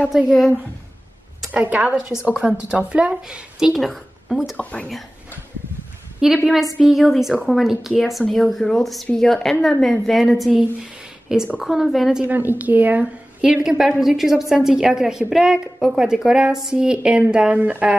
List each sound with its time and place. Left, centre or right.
1.5 s a woman's voice: right; by 4.4 s centre
4.6 s speech: centre
6.2 s a woman's voice: centre
12.3 s a woman's voice: right
13.4 s a woman's voice: centre